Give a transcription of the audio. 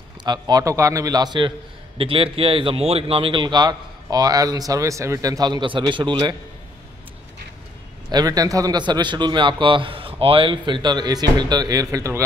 Auto car ने भी last year declare किया है is a more economical car और as on service every 10,000 का सर्विस शेड्यूल है। एवरी 10,000 का सर्विस शेड्यूल में आपका oil filter, AC filter, air filter वगैरह।